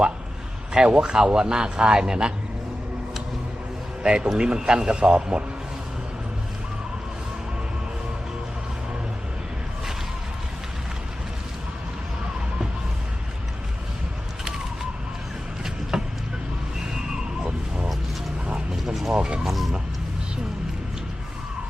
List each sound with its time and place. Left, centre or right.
0.7 s speech: right
4.0 s speech: right
15.9 s vehicle: centre
19.1 s chicken: right
19.4 s chicken: centre